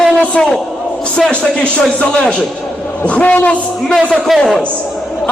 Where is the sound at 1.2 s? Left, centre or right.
Left.